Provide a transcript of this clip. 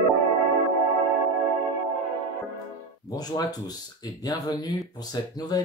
Bonjour à tous et bienvenue pour cette nouvelle